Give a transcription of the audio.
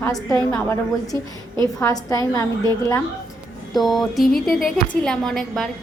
First time, আবারও বলছি, এই ফার্স্ট টাইম আমি দেখলাম। তো টিভিতে দেখেছিলাম অনেকবার।